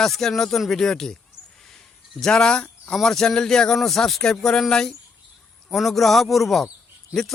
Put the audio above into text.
আজকের নতুন ভিডিওটি। যারা আমার চ্যানেলটি এখনও সাবস্ক্রাইব করেন নাই, অনুগ্রহপূর্বক নিত্য।